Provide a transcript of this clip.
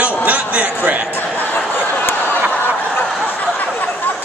No, not that crack.